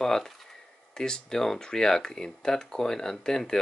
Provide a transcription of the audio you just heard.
But this don't react in that coin, and then there